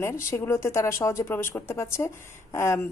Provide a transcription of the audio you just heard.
সেগুলোতে তারা সহজে প্রবেশ করতে পারছে।